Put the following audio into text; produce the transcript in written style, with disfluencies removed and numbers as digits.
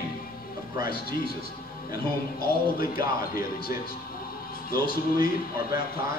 Of Christ Jesus, in whom all the Godhead exists. Those who believe are baptized.